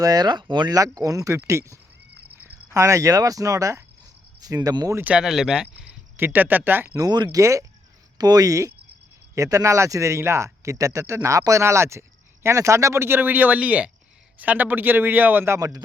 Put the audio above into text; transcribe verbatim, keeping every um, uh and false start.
ஆயிரம் one lakh one fifty. ஆனால் இளவரசனோட இந்த மூணு சேனல்லையுமே கிட்டத்தட்ட நூறு கே போய் எத்தனை நாள் ஆச்சு தெரியுங்களா? கிட்டத்தட்ட நாற்பது நாள் ஆச்சு. ஏன்னா சண்டை பிடிக்கிற வீடியோ வரலையே. சண்டை பிடிக்கிற வீடியோ வந்தால் மட்டும்தான்.